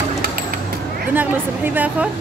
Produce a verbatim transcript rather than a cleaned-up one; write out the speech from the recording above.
دناغلو صبحي باخر.